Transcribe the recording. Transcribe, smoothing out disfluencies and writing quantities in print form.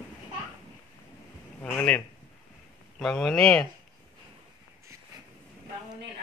Bangunin. Bangunin. Bangunin.